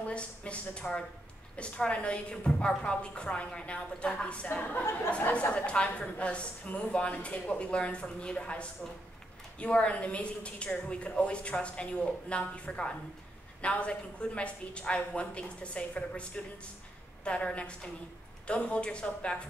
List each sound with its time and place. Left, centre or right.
0.0 s a woman's voice: left